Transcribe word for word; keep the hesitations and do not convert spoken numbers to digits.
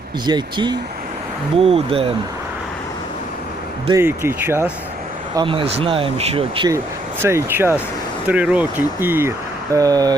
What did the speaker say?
Який буде деякий час, а ми знаємо, що чи цей час три роки і е,